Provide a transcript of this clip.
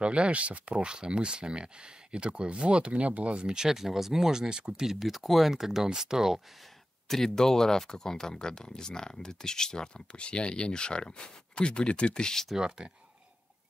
Отправляешься в прошлое мыслями и такой: вот, у меня была замечательная возможность купить биткоин, когда он стоил 3 доллара в каком там году, не знаю, в 2004 пусть, я не шарю. Пусть будет 2004.